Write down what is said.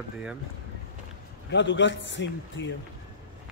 Gadiem. Gadu gadsimtiem.